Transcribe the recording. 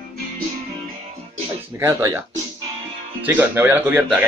Ay, se me cae la toalla. Chicos, me voy a la cubierta, que